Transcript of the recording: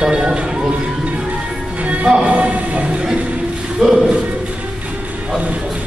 Avance, tu recules. 1, 2.